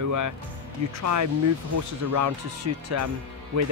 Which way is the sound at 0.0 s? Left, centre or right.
Right.